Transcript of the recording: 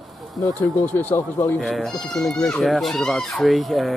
No two goals for yourself as well. You must have been great. Yeah, I should have had three.